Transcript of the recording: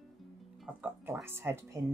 I've got glass head pins.